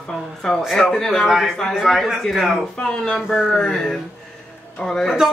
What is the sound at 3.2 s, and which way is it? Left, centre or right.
Speech, centre.